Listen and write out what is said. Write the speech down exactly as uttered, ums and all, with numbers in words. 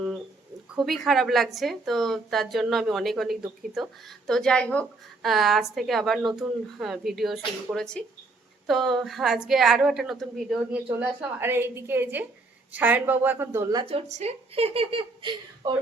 খুবই খারাপ লাগছে, তো তার জন্য আমি অনেক অনেক দুঃখিত। তো যাই হোক, আজ থেকে আবার নতুন ভিডিও শুরু করেছি। তো আজকে আরও একটা নতুন ভিডিও নিয়ে চলে আসলাম। আর এইদিকে এই যে সায়নবাবু এখন দোলনা চড়ছে, ওর।